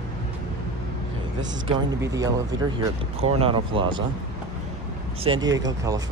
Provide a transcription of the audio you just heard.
Okay, this is going to be the elevator here at the Coronado Plaza, San Diego, California.